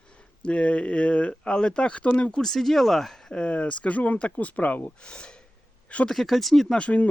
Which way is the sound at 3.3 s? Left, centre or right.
Left.